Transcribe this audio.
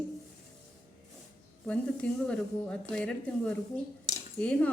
ಒಂದು ತಿಂಗಳವರೆಗೂ ಅಥವಾ 2 ತಿಂಗಳವರೆಗೂ ಏನು.